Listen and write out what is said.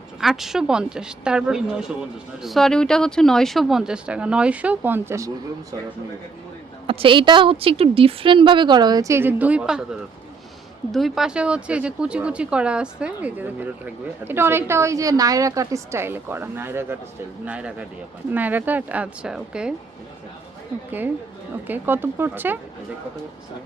850। তারপর ওই 950, 950। সরি, ওইটা হচ্ছে 950 টাকা, 950। ভুল করলাম, সরি আপনাকে। আচ্ছা, এটা হচ্ছে একটু ডিফারেন্ট ভাবে করা হয়েছে। এই যে দুই পাশে হচ্ছে এই যে কুচি কুচি করা আছে, এই যে দেখুন। মিরর থাকবে আর এটা অনেকটা ওই যে নায়রা কাট স্টাইলে করা। নাইরা কাট স্টাইল, নাইরা কাটই আপনার। নায়রা কাট, আচ্ছা, ওকে ওকে ওকে। কত পড়ছে? এটা কত পড়তেছে?